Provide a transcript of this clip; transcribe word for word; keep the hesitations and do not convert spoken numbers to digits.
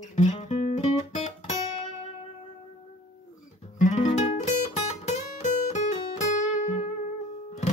(no speech)